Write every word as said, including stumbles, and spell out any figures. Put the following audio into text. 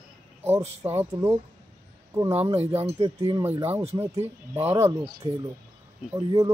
और सात लोग को नाम नहीं जानते, तीन महिलाएं उसमें थी, बारह लोग थे लोग। और ये लोग।